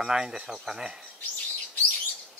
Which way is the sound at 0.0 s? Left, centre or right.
Centre.